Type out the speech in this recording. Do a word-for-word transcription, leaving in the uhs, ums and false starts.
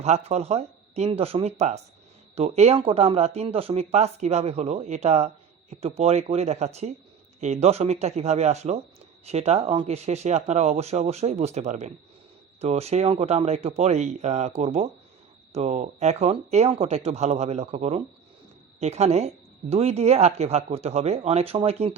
ভাগফল হয় তিন দশমিক পাঁচ। তো এই অঙ্কটা আমরা তিন দশমিক পাঁচ কীভাবে হলো এটা একটু পরে করে দেখাচ্ছি। এই দশমিকটা কিভাবে আসলো সেটা অঙ্কের শেষে আপনারা অবশ্যই অবশ্যই বুঝতে পারবেন। তো সেই অঙ্কটা আমরা একটু পরেই করব। তো এখন এই অঙ্কটা একটু ভালোভাবে লক্ষ্য করুন। এখানে দুই দিয়ে আটকে ভাগ করতে হবে। অনেক সময় কিন্তু।